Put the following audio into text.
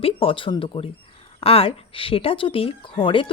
পছন্দ করি। আর সেটা যদি ঘরে।